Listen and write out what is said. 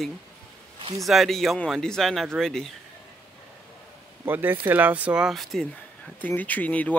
These are the young ones. These are not ready. But they fell off so often. I think the tree need water.